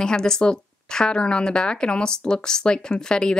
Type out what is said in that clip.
They have this little pattern on the back. It almost looks like confetti.